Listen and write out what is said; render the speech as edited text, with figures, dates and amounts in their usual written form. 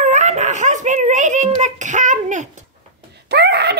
Piranha has been raiding the cabinet. Piranha!